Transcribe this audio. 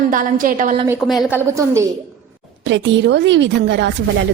దానం చేయటం వల్ల మీకు మేలు కలుగుతుంది. ప్రతిరోజు ఈ విధంగా రాశి ఫలాలు.